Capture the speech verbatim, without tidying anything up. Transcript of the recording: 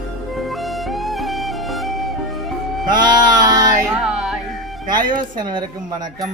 Hi காயோஸ் அனைவருக்கும் வணக்கம்.